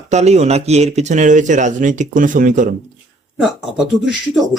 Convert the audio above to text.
কাকতালীয় নাকি এর পিছনে রয়েছে রাজনৈতিক কোনো সমীকরণ? না, আপাত দৃষ্টিতে।